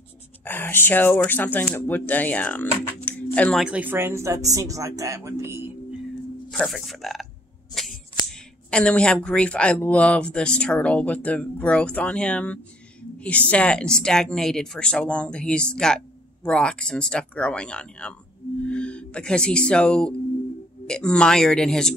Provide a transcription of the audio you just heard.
show or something with the Unlikely Friends. That seems like that would be perfect for that. And then we have Grief. I love this turtle with the growth on him. He's sat and stagnated for so long that he's got rocks and stuff growing on him because he's so mired in his